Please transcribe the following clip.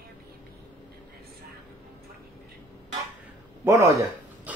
Bo na odja.